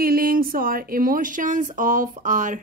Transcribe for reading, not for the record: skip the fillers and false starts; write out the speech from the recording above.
Feelings or emotions of our.